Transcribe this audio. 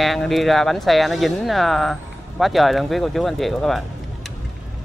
Ngang đi ra bánh xe nó dính quá trời luôn quý cô chú anh chị và các bạn.